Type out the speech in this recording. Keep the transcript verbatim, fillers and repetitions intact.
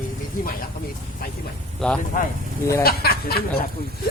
มีที่ใหม่แล้วเขามีไซต์ที่ใหม่ เหรอ ไม่ใช่ มีอะไร เดี๋ยวต้องอยากคุย